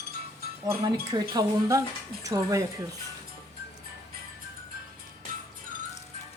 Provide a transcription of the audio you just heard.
Organik köy tavuğundan çorba yapıyoruz.